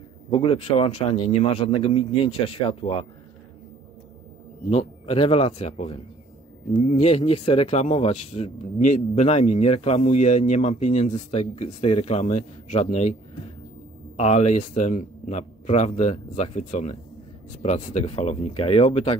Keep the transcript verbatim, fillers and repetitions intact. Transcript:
W ogóle przełączanie, nie ma żadnego mignięcia światła. No, rewelacja, powiem. Nie, nie chcę reklamować, nie, bynajmniej nie reklamuję, nie mam pieniędzy z tej, z tej reklamy żadnej, ale jestem naprawdę zachwycony z pracy tego falownika i oby tak.